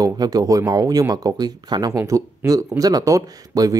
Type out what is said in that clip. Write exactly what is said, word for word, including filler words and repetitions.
theo kiểu hồi máu, nhưng mà có cái khả năng phòng thủ ngự cũng rất là tốt, bởi vì.